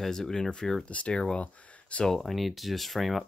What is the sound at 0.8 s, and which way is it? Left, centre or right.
Speech, left.